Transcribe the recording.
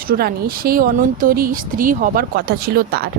রানী, সেই অনন্তরই স্ত্রী হবার কথা ছিল তার।